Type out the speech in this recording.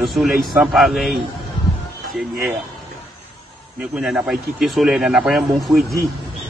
Yon solèy san parèy, Senyè. Men kounye a, n ap kite solèy la, n ap pran yon bon fredi.